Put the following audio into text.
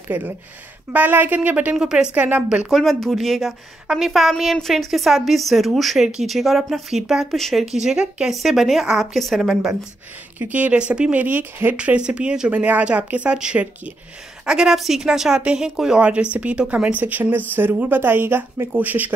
कर लें। Bell icon के बटन को प्रेस करना बिल्कुल मत भूलिएगा। अपनी family and friends के साथ भी ज़रूर शेयर कीजिएगा और अपना फीडबैक भी शेयर कीजिएगा कैसे बने आपके सिनेमन बंस, क्योंकि ये रेसिपी मेरी एक हिट रेसिपी है जो मैंने आज आपके साथ शेयर की है। अगर आप सीखना चाहते हैं कोई और रेसिपी तो कमेंट सेक्शन में ज़रूर बताइएगा, मैं कोशिश।